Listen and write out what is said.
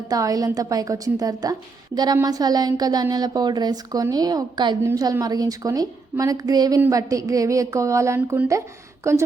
Oil అంతా పైకి వచ్చిన తర్వాత గరం మసాలా ఇంకా ధనియాల పౌడర్ వేసుకొని ఒక 5 నిమిషాలు మరిగించుకొని, మనకు గ్రేవీని బట్టి, గ్రేవీ ఎక్కువ కావాలనుకుంటే కొంచెం.